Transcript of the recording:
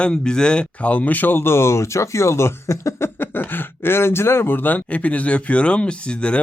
Bize kalmış oldu. Çok iyi oldu. Öğrenciler, buradan hepinizi öpüyorum. Sizlere.